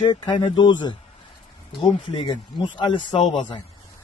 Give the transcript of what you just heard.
Keine Dose rumfliegen, muss alles sauber sein.